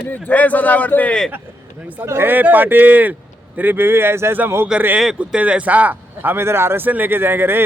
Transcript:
ए सदावर्ते, ए पाटिल, तेरी बीवी ऐसा ऐसा मुंह कर रही है कुत्ते जैसा. हम इधर आरक्षण लेके जाएंगे रे.